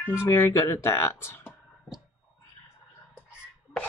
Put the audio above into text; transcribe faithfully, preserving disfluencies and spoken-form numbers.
He's very good at that.